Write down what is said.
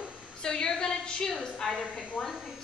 So you're going to choose either pick one, pick